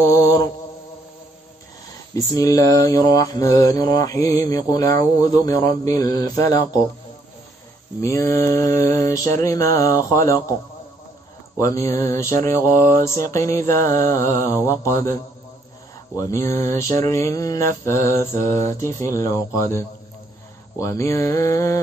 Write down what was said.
بسم الله الرحمن الرحيم. قل أعوذ برب الفلق، من شر ما خلق، ومن شر غاسق إذا وقب، ومن شر النفاثات في العقد، ومن